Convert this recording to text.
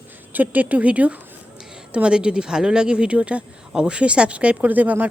ছোট্ট একটু ভিডিও, তোমাদের যদি ভালো লাগে ভিডিওটা অবশ্যই সাবস্ক্রাইব করে দেবে আমার।